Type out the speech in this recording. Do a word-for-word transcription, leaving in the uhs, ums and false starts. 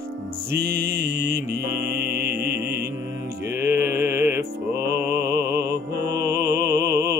Sie in Gefahr.